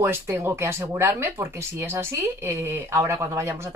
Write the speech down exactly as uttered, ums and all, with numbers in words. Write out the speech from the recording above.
Pues tengo que asegurarme, porque si es así, eh, ahora cuando vayamos a